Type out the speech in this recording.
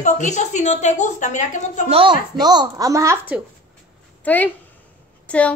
Poquito si no te gusta. Mira qué montón. No, no, I'm gonna have to. 3, 2.